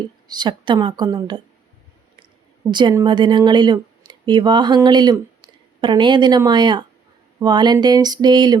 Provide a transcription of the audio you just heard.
ശക്തമാക്കുന്നുണ്ട്. ജന്മദിനങ്ങളിലും വിവാഹങ്ങളിലും പ്രണയദിനമായ Valentine's ഡേയിലും.